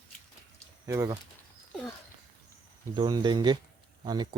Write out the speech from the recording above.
हे बघा, दोन डेंगे आणि.